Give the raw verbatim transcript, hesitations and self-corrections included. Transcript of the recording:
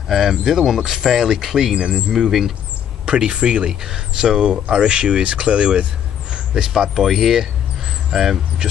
Um, the other one looks fairly clean and is moving pretty freely. So our issue is clearly with this bad boy here. Um, just